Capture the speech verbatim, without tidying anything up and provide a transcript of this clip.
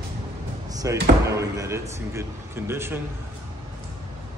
Safe knowing that it's in good condition.